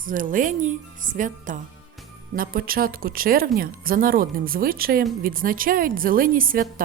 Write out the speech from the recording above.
Зелені свята. На початку червня за народним звичаєм відзначають зелені свята.